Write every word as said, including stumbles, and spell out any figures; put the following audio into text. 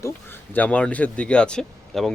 জামার নিচের দিকে আছে এবং।